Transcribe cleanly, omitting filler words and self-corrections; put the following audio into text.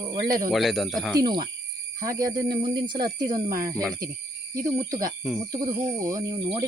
ಒಳ್ಳೇದು ಅಂತ. ಒಳ್ಳೇದು ಅಂತ. ಹತ್ತಿನೂವ. ಹಾಗೆ ಅದನ್ನ ಮುಂದಿನ ಸಲ ಹತ್ತಿದೊಂದು ಹೇಳ್ತೀನಿ. ಇದು ಮುತ್ತುಗ. ಮುತ್ತುಗದ ಹೂವು ನೀವು ನೋಡಿ.